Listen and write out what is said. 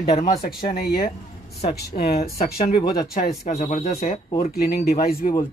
Derma suction है ये, suction भी बहुत अच्छा है इसका, ज़बरदस्त है। पोर क्लीनिंग डिवाइस भी बोलते।